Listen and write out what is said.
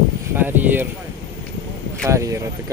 Харриер. Харриер это.